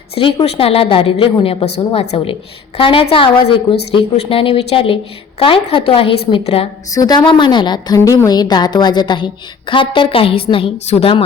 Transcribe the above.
श्रीकृष्णाला दारिद्र्य होण्यापासून वाचवले. खाण्याचा आवाज ऐकून श्रीकृष्णाने विचारले, काय खातो आहेस मित्रा? सुदामा म्हणाला, थंडीमुळे दात वाजत आहे, खात तर काहीच नाही. सुदामा.